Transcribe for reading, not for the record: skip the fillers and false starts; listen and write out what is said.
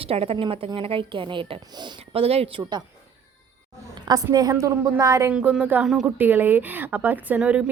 ഇഷ്ടമാണ് തണ്ണിമത്തൻ ഇങ്ങനെ കഴിക്കാനായിട്ട്. അപ്പോൾ അത് കഴിച്ചു കേട്ടോ. ആ സ്നേഹം തുളുമ്പുന്ന ആ രംഗമൊന്ന് കാണൂ കുട്ടികളെ. അപ്പോൾ അച്ഛനൊരു.